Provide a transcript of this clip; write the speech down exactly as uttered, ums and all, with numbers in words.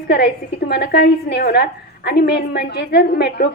करायचं की तुम्हाला काहीच नाही होणार. आणि मेन म्हणजे जर मेट्रो.